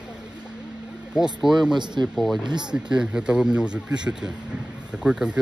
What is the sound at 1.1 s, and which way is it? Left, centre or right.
Speech, centre.